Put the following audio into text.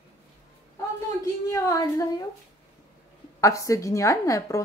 Оно гениальное. А все гениальное просто.